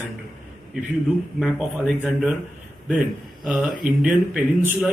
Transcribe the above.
If you look map of Alexander, then Indian Peninsula.